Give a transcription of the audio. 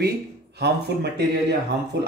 भी harmful material या harmful.